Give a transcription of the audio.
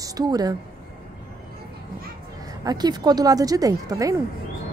Costura. Aqui ficou do lado de dentro, tá vendo?